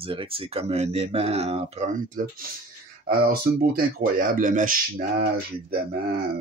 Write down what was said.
Dirait que c'est comme un aimant à empreinte, là. Alors, c'est une beauté incroyable. Le machinage, évidemment.